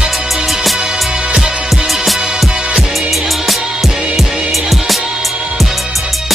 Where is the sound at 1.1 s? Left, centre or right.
Right.